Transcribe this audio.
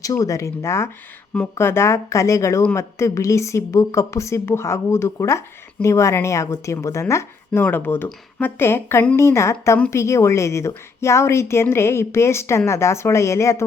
ಹಚ್ಚುವುದರಿಂದ ಮುಖದ ಕಲೆಗಳು ಮತ್ತು ಬಿಳಿ ಸಿಬ್ಬು, ಕಪ್ಪು ಸಿಬ್ಬು ಆಗುವುದು ಕೂಡ ನಿವಾರಣೆಯಾಗುತ್ತೆ ಎಂಬುದನ್ನು ನೋಡಬಹುದು. ಮತ್ತು ಕಣ್ಣಿನ ತಂಪಿಗೆ ಒಳ್ಳೆಯದಿದು. ಯಾವ ರೀತಿ ಅಂದರೆ, ಈ ಪೇಸ್ಟನ್ನು ದಾಸವಾಳ ಎಲೆ ಅಥವಾ.